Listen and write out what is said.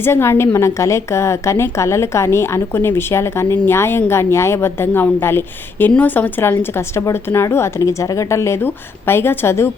నిజంగా అండి, మనం కనే కలలు కానీ అనుకునే విషయాలు కానీ న్యాయంగా న్యాయబద్ధంగా ఉండాలి. ఎన్నో సంవత్సరాల నుంచి కష్టపడుతున్నాడు, అతనికి జరగటం లేదు. పైగా చదువు.